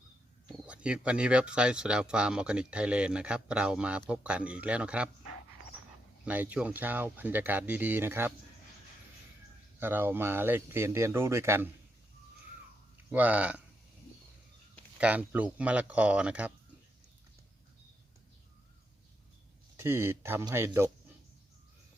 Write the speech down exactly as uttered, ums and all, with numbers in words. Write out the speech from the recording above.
วันนี้วันนี้เว็บไซต์สุดาฟาร์มออร์แกนิกไทยแลนด์นะครับ เรามาพบกันอีกแล้วนะครับ ในช่วงเช้าบรรยากาศดีๆนะครับ เรามาแลกเปลี่ยนเรียนรู้ด้วยกัน ว่าการปลูกมะละกอนะครับ ที่ทำให้ดก